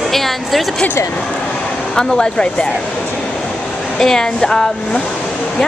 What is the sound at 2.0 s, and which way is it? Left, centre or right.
Speech, centre.